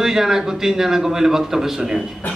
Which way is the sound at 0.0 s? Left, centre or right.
Centre.